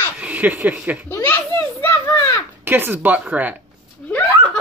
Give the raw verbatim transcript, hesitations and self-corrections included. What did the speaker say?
He messes stuff up. Kiss his butt crack. No.